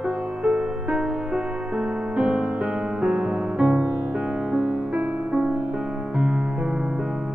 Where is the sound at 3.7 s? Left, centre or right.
Right.